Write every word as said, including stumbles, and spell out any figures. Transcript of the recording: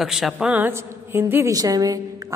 कक्षा पाँच हिंदी विषय में।